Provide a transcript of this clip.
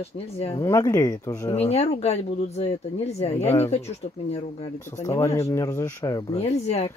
Нельзя. Ну, наглеет уже. Меня ругать будут за это. Нельзя. Да. Я не хочу, чтобы меня ругали. Ты Со стола не разрешаю брать. Нельзя.